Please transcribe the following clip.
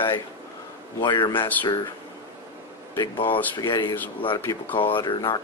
Wire mess, or big ball of spaghetti as a lot of people call it, or not.